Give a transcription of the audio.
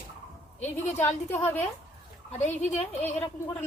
এই দিকে জাল দিতে হবে, আর এই দিকে এরকম করে।